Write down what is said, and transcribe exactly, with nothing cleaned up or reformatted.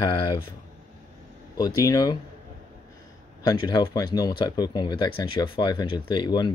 Have Audino, one hundred health points, normal type Pokemon with a dex entry of five hundred thirty-one.